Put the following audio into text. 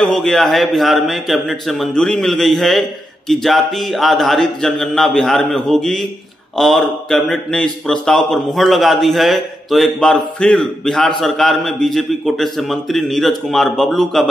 हो गया है। बिहार में कैबिनेट से मंजूरी मिल गई है कि जाति आधारित जनगणना बिहार में होगी और कैबिनेट ने इस प्रस्ताव पर मुहर लगा दी है। तो एक बार फिर बिहार सरकार में बीजेपी कोटे से मंत्री नीरज कुमार बबलू का।